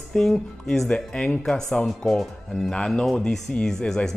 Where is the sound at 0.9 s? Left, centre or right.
Centre.